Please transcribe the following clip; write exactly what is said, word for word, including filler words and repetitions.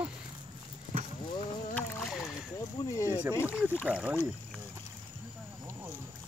Esse é bonito, Esse é bonito, cara. Olha aí.